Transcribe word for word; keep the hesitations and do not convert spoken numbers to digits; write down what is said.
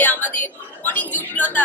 আমাদের অনেক জটিলতা।